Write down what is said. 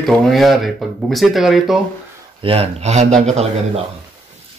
Ito, ang nangyari, pag bumisita ka rito, ayan, hahandaan ka talaga nila.